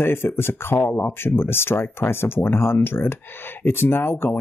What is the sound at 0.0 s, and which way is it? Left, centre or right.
Speech, left.